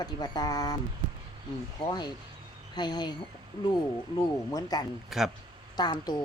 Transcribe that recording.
ฏิบัติตาม ขอให้รู้เหมือนกัน ครับ ตามตัว